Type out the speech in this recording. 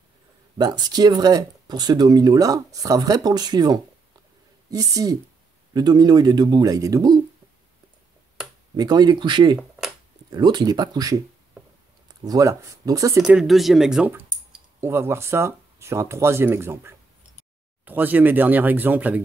Ben, ce qui est vrai pour ce domino-là sera vrai pour le suivant. Ici, le domino, il est debout, là, il est debout. Mais quand il est couché, l'autre, il n'est pas couché. Voilà. Donc ça, c'était le deuxième exemple. On va voir ça sur un troisième exemple. Troisième et dernier exemple avec